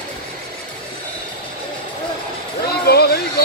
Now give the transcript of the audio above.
There you go, there you go.